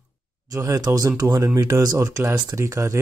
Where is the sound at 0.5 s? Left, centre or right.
Right.